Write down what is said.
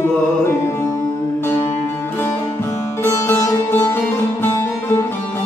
Vay.